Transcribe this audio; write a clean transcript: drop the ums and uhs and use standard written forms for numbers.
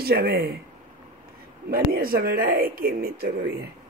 Savé, ma nia saverai che mi toroie.